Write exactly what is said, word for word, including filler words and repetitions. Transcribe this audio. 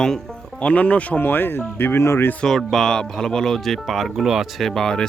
এবং অন্যান্য সময় বিভিন্ন রিসোর্ট বা ভালো ভালো যে পার্কগুলো আছে বা।